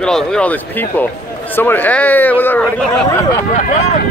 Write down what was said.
Look at all these people. Someone, hey, what's up, everybody?